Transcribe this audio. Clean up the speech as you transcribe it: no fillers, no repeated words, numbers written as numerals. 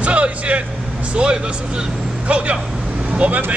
这一些所有的数字扣掉，我们每。